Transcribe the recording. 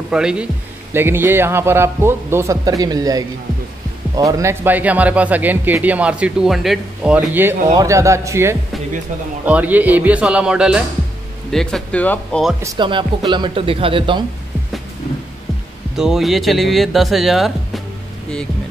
पड़ेगी, लेकिन ये यहाँ पर आपको 270 की मिल जाएगी। और नेक्स्ट बाइक है हमारे पास again KTM RC 200, और ये और ज़्यादा अच्छी है। ABS वाला मॉडल। और ये ABS वाला मॉडल है, देख सकते हो आप। और इसका मैं आपको किलोमीटर दिखा देता हूँ। तो ये चली हुई है 10,000, एक मिनट।